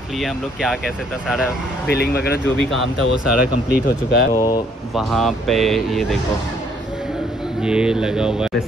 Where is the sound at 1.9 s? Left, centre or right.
Left.